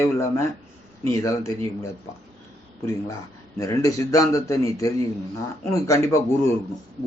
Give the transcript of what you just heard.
இல்லாமல் நீ இதெல்லாம் தெரிஞ்சிக்க முடியாதுப்பா, புரியுதுங்களா? இந்த ரெண்டு சித்தாந்தத்தை நீ தெரிஞ்சுக்கணுன்னா உனக்கு கண்டிப்பாக குரு இருக்கணும்.